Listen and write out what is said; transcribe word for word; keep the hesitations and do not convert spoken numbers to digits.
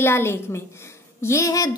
शिलालेख में। ये है।